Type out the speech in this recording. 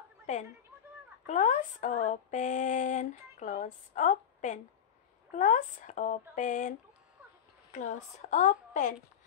Open. Close, open. Close, open. Close, open. Close, open.